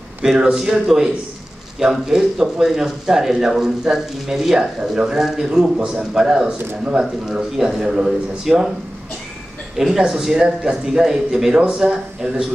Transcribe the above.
Pero lo cierto es que aunque esto puede no estar en la voluntad inmediata de los grandes grupos amparados en las nuevas tecnologías de la globalización, en una sociedad castigada y temerosa, el resultado